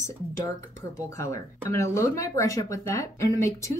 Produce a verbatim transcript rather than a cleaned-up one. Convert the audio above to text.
Dark purple color. I'm gonna load my brush up with that. I'm gonna make two